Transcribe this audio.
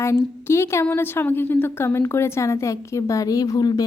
And কে কেমন আছো আমাকে কিন্তু কমেন্ট করে জানাতে একেবারেই ভুলবে।